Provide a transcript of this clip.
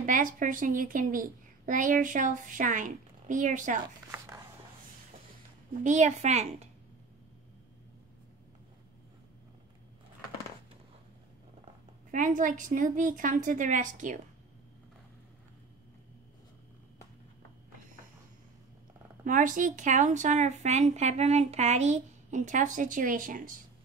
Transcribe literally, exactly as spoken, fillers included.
Best person you can be. Let yourself shine. Be yourself. Be a friend. Friends like Snoopy come to the rescue. Marcy counts on her friend Peppermint Patty in tough situations.